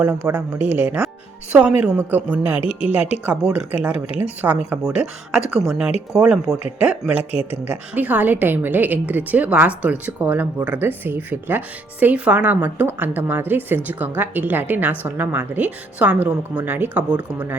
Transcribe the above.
கோலம் போட முடியலனா சுவாமி ரூமுக்கு முன்னாடி இல்லாட்டி கபோர்டு இருக்குது எல்லார் வீட்டிலும் சுவாமி கபோர்டு, அதுக்கு முன்னாடி கோலம் போட்டுட்டு விளக்கேற்றுங்க. அதிகாலை டைமில் எந்திரிச்சு வாச தொளிச்சு கோலம் போடுறது சேஃப் இல்லை. சேஃப் ஆனால் மட்டும் அந்த மாதிரி செஞ்சுக்கோங்க. இல்லாட்டி நான் சொன்ன மாதிரி சுவாமி ரூமுக்கு முன்னாடி கபோர்டுக்கு முன்னாடி.